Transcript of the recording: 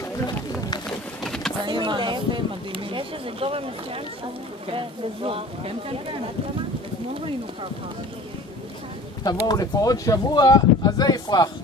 שימי לב שיש איזה גובה מסוים שהוא בזום. כן, כן, כן. אתמול ראינו ככה. תבואו לפה עוד שבוע, אז זה יפרח.